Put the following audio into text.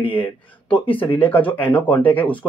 लिए। तो इस रिले का जो एनो कॉन्टैक्ट है उसको